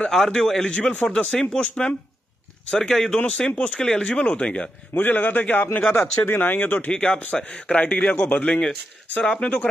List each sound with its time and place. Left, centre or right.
0.1 s a man's voice: centre
4.9 s a man's voice: left
6.9 s speech: centre
9.2 s speech: centre